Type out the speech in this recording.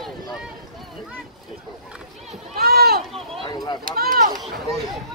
I ain't gonna lie, my business was.